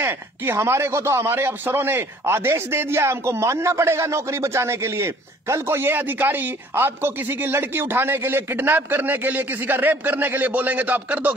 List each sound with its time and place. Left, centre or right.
0.0 s speech: right
1.3 s a man's voice: right